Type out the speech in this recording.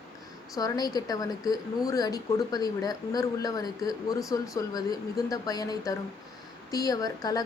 சொரணை கெட்டவனுக்கு 100 அடி கொடுப்பதைவிட உணர்வுள்ளவனுக்கு ஒரு சொல் சொல்வது மிகுந்த பயனைத் தரும். தீயவர்.